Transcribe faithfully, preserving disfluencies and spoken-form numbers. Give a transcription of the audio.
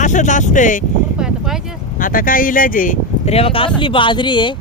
असंच असतंय. खुरपाय तर पाहिजे. आता काय इलाज आहे? तर हे बघा, असली बाजरी आहे.